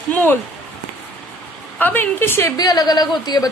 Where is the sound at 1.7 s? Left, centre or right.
Left.